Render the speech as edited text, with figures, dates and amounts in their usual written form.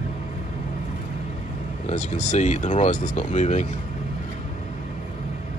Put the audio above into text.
And as you can see, the horizon's not moving.